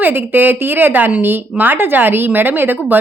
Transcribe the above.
వెతికితే తీరేదానిని మాట జారి మెడ మీదకు.